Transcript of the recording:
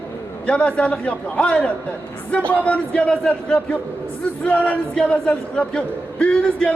Gevezelik yapıyor. Hayret. Sizin babanız gevezelik yapıyor. Sizin sülaleniz gevezelik yapıyor. Büyüğünüz gevezelik.